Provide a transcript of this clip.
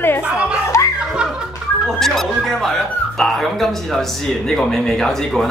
你隻手。哇！點解我都驚埋嘅？嗱，咁今次就試完呢個美味餃子館。